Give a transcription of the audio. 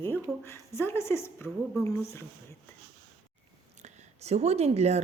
Зараз і спробуємо зробити. Сьогодні для